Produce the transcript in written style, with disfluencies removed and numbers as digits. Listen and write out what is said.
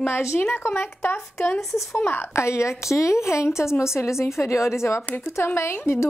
Imagina como é que tá ficando esse esfumado. Aí aqui, rente aos meus cílios inferiores, eu aplico também. E do